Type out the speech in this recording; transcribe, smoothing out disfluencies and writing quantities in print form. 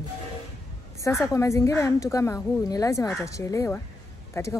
Sasa kwa mazingira ya mtu kama huyu ni lazima atachelewa katika.